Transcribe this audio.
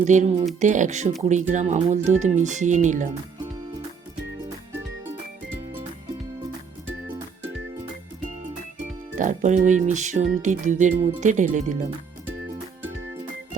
দুধের মধ্যে 120 গ্রাম আমুল দুধ মিশিয়ে নিলাম। তারপরে ওই মিশ্রণটি দুধের মধ্যে ঢেলে দিলাম।